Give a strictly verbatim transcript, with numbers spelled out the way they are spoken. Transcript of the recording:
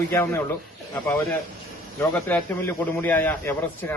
ഊഹിക്കാവുന്നേ ഉള്ളൂ. അപ്പൊ അവര് ലോകത്തിലെ ഏറ്റവും വലിയ കൊടുമുടിയായ എവറസ്റ്റ്.